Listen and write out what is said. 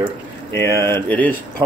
And it is